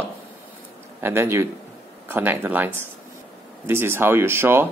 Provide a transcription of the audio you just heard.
And then you connect the lines. This is how you show.